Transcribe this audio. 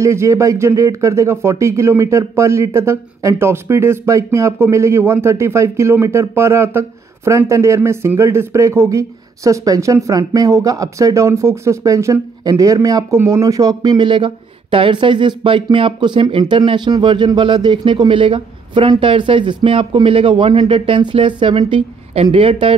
ये bike generate कर देगा 40 किलोमीटर पर लीटर तक and top speed इस बाइक में आपको मिलेगी 135 kilometre per hour तक। Front and rear में single disc brake होगी। सस्पेंशन फ्रंट में होगा upside down fork suspension and rear में आपको मोनोशॉक भी मिलेगा। टायर साइज इस बाइक में आपको same international version वाला देखने को मिलेगा। Front tyre size इसमें आपको मिलेगा 110/70 and rear tyre.